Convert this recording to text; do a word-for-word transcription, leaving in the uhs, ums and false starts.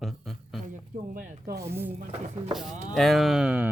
อืมอืม เราอยากจงไว้ก็เอาหมูมันไปซื้อดอก อืม.